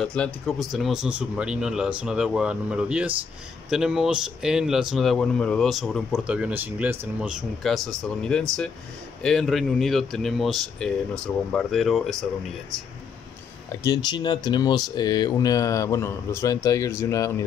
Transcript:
Atlántico, pues tenemos un submarino en la zona de agua número 10. Tenemos en la zona de agua número 2 sobre un portaaviones inglés, tenemos un caza estadounidense. En Reino Unido tenemos nuestro bombardero estadounidense. Aquí en China tenemos los Flying Tigers de una unidad.